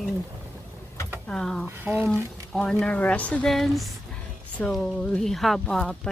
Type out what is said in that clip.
Home owner residence. So we have a